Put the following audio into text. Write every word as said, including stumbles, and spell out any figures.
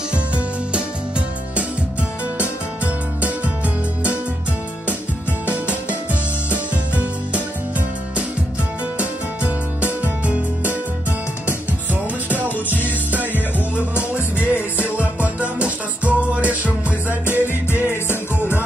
Солнышко лучистое улыбнулось весело, потому что с корешем мы запели песенку.